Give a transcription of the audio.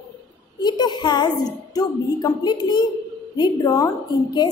It has to be completely redrawn in case.